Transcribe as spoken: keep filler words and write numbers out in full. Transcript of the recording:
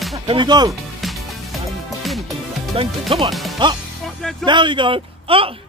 Can we go? And push in, please, lad. Thank you. Come on. Up. There we go. Up.